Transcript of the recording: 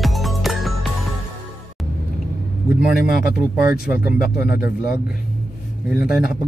Good morning mga ka-True Parts, welcome back to another vlog. Ngayon lang tayo nakapag